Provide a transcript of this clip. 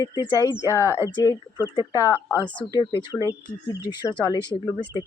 দেখতে চাই যে প্রত্যেকটা শ্যুটের পেছনে কী কী দৃশ্য চলে সেগুলো বেশ।